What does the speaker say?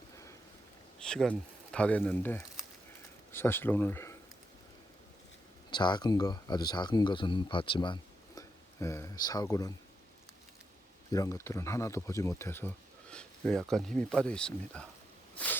시간 다 됐는데 사실 오늘 작은 거, 아주 작은 것은 봤지만 사고는 이런 것들은 하나도 보지 못해서 약간 힘이 빠져 있습니다.